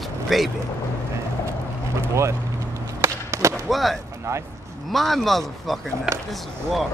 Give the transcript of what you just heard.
Baby. With what? With what? A knife? My motherfucking knife. This is war.